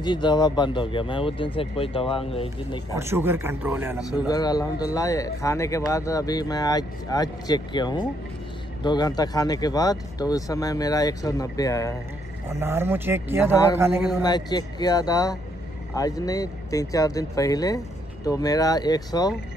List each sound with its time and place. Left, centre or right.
0.0 s speech: centre
2.9 s speech: centre
4.3 s speech: centre
12.4 s speech: centre
14.2 s speech: centre